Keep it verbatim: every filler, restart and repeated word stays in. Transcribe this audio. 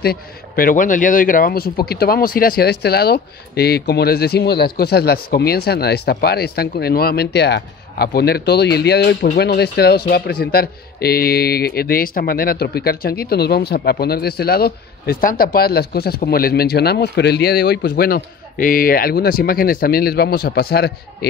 Pero bueno, el día de hoy grabamos un poquito. Vamos a ir hacia este lado. Eh, como les decimos, las cosas las comienzan a destapar, están con, nuevamente a, a poner todo. Y el día de hoy, pues bueno, de este lado se va a presentar eh, de esta manera Tropical Changuito. Nos vamos a, a poner de este lado. Están tapadas las cosas como les mencionamos, pero el día de hoy, pues bueno, eh, algunas imágenes también les vamos a pasar. Eh,